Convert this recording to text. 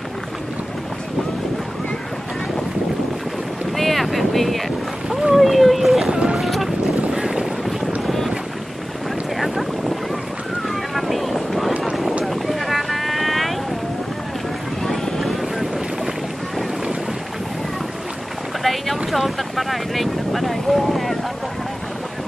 នេះ baby អូយជាអត់តែម៉ាមីរ៉ាណៃប្តីខ្ញុំចូលទឹកបាត់ហើយលេងទឹកបាត់ហើយអត់ទឹក។